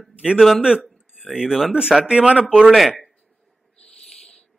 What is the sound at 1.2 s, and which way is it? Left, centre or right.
Speech, centre.